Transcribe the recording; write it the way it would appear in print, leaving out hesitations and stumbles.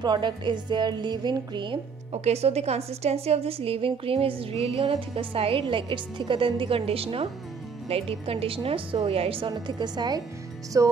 Product is their leave-in cream. Okay, so the consistency of this leave-in cream is really on a thicker side, like it's thicker than the conditioner, like deep conditioner. So yeah, it's on a thicker side. So